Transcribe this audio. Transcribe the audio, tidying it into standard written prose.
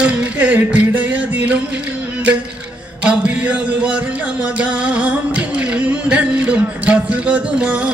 കേട്ടിടയതിലുണ്ട്. അബിയത് വർണ്ണമതാം രണ്ടും ഹസ്വതുമാ.